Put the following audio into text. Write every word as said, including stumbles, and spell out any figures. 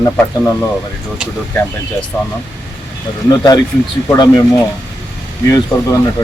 పట్టణంలో మరి door to door campaign చేస్తా ఉన్నాం. మరి రెండో తారీఖు నుంచి కూడా మేము నియోజకవర్గంలో ఉన్నటువంటి.